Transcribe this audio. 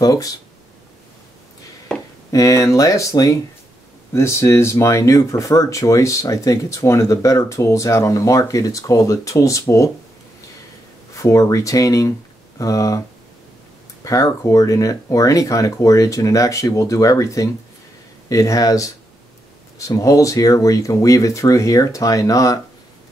Folks. And lastly, this is my new preferred choice. I think it's one of the better tools out on the market. It's called the ToolSpool for retaining paracord in it or any kind of cordage, and it actually will do everything. It has some holes here where you can weave it through here, tie a knot.